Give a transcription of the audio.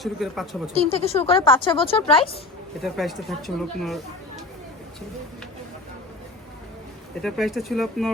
শুরু করে 5-6 বছর। 3 থেকে শুরু করে 5-6 বছর। প্রাইস? এটার প্রাইসটা থাকছে হলো আপনার, এটার প্রাইসটা ছিল আপনার।